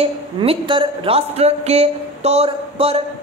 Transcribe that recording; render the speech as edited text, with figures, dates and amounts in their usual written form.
मित्र राष्ट्र के तौर पर।